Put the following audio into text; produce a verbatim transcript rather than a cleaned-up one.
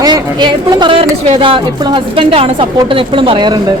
എപ്പോഴും പറയാറുണ്ട് ശ്വേത, എപ്പോഴും ഹസ്ബൻഡാണ് സപ്പോർട്ട് എപ്പോഴും പറയാറുണ്ട്.